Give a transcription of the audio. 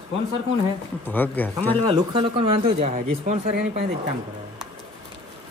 Sponsor કોણ હે? ભગત. અમારે લુખા લોકોને વાંધો જ આવે, જે સ્પોન્સર એની પાસે જ કામ કરે.